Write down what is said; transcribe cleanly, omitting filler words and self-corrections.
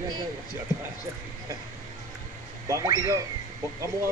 Si Atasha. Bakit ikaw? Kamukha.